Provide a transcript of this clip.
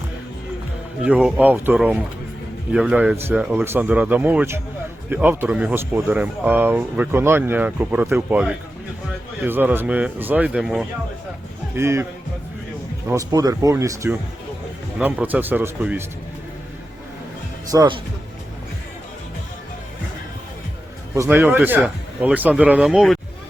Його автором є Олександр Адамович, і автором, і господарем, а виконання кооператив «Павік». І зараз ми зайдемо, і господар повністю нам про це все розповість. Саш, познайомтеся, Олександр Адамович.